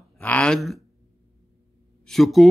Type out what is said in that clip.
عن سكون.